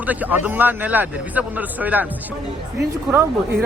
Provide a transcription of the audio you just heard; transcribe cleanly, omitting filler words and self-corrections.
Buradaki adımlar nelerdir? Bize bunları söyler misin? Şimdi Birinci kural bu.